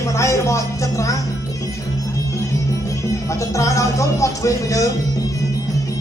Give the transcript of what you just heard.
ម្ដាយរបស់ចត្រា បាទ ចត្រាដល់ចូលគាត់ឆ្វេងមួយជើង។